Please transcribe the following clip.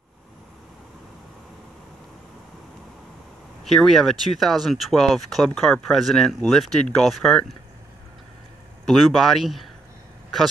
Here we have a 2012 Club Car President lifted golf cart, blue body, custom.